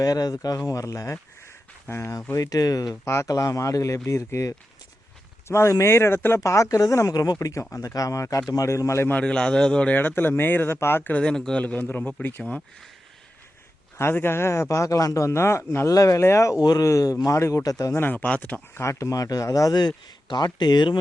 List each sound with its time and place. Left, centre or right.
0.0 s speech: left
1.9 s speech: left
2.3 s speech: left
7.1 s speech: left
7.3 s speech: left
9.0 s a man's voice: centre; by 11.1 s left
11.2 s speech: centre
11.6 s a man's voice: left
14.0 s speech: left
16.6 s speech: left
16.8 s speech: left
17.9 s a man's voice: left
18.7 s speech: left
20.2 s speech: left